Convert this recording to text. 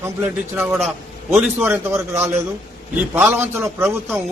Complaint ఇచ్చినా కూడా police వారు ఇంతవరకు రాలేదు. ఈ పాల్వంచలో ప్రభుత్వం